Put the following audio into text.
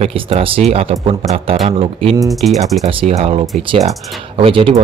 Registrasi ataupun pendaftaran login di aplikasi Halo BCA. Oke, jadi